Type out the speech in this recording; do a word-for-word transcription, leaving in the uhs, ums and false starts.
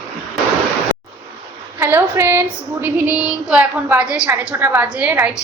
Hello friends, good evening. তো এখন বাজে সাড়ে ছটা বাজে, রাইট।